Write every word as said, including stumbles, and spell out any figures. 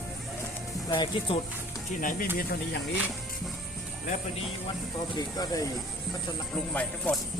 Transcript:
แปลกที่สุดที่ไหนไม่มีสถานีอย่างนี้ และปนีวัดสุนทรประดิษฐ์ก็ได้พัฒนาปรุงใหม่ทั้งหมด